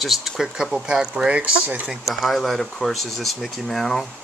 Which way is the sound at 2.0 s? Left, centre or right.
Centre.